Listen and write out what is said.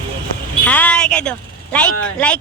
હાય કહી દો, like like.